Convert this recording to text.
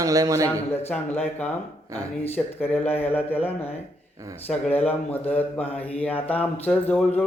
चांगलं आहे म्हणा की. चांगलं चांगलं आहे काम आणि शेतकऱ्याला ह्याला त्याला नाही, सगळ्याला मदत ही आता आमचं जवळजवळ.